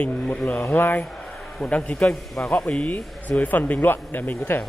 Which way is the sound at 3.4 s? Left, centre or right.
Left.